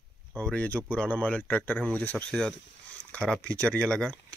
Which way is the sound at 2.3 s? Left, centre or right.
Centre.